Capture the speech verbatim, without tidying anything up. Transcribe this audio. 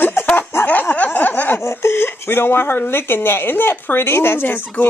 We don't want her licking that. Isn't that pretty? That's, Ooh, that's just gorgeous.